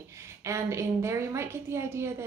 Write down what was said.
And in there you might get the idea that